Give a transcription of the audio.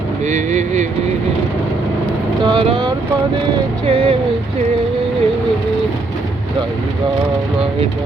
তারার পানে চেয়ে চেয়ে তাই আমায়।